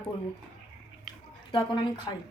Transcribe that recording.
করবো। তো এখন আমি খাই।